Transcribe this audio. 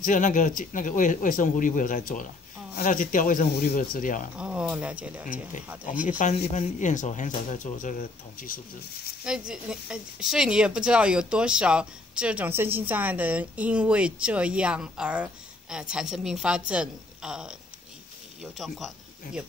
只有那个卫生福利部有在做了，那要去调卫生福利部的资料啊。哦，了解了解，好的。我们一般院所很少在做这个统计数字。那所以你也不知道有多少这种身心障碍的人因为这样而产生并发症，有状况，也。